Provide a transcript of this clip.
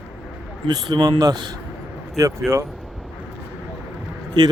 Müslümanlar yapıyor.